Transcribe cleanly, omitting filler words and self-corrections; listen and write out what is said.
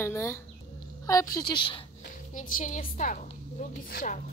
Ale przecież nic się nie stało. Drugi strzał.